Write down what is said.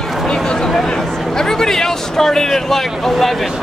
Everybody else started at like 11.